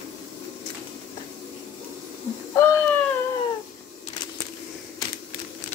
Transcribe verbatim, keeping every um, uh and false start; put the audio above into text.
Ah!